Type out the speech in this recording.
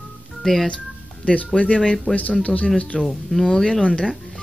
Después de haber puesto entonces nuestro nudo de alondra,